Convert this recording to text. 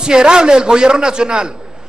Considerable del gobierno nacional.